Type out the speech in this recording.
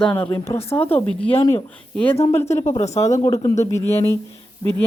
അറിയും. പ്രസാദമോ ബിരിയാണിയോ? ഏതമ്പലത്തിലിപ്പോൾ പ്രസാദം കൊടുക്കുന്നത്? ബിരിയാണി.